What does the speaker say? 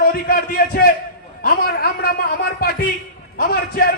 অধিকার দিয়েছে। আমার পার্টি, আমার চেয়ারম্যান।